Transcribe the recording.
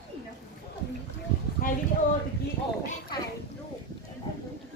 ถ่ายวิดีโอตะกี้ แม่ถ่ายรูป